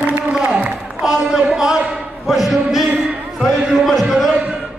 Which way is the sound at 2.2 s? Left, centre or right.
Centre.